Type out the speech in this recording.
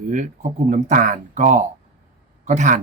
ควบคุมน้ำตาลก็ทาน